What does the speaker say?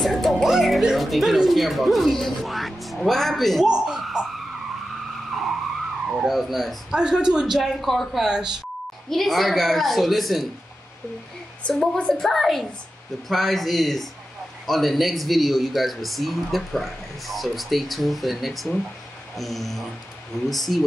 I don't think he don't care about you. What? What happened? What? Oh, that was nice. I just got to a giant car crash. You didn't All right, guys. So listen. So what was the prize? The prize is on the next video. You guys will see the prize. So stay tuned for the next one, and we will see what.